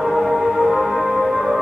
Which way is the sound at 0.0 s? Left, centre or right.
Centre.